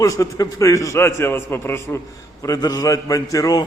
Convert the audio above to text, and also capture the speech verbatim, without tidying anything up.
Можете приезжать, я вас попрошу придержать монтировку.